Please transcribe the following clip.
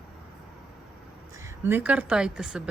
Не картайте себе.